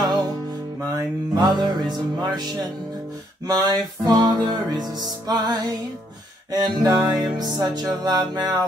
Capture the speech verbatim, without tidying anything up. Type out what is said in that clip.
My mother is a Martian, my father is a spy, and I am such a loudmouth.